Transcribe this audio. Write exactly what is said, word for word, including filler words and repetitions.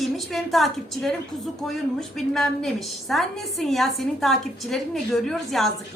Benim takipçilerim kuzu koyunmuş bilmem neymiş. Sen nesin ya? Senin takipçilerinle görüyoruz yazdıklarını.